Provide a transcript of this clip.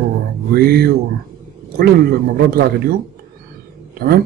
وكل المباريات بتاعة اليوم. تمام.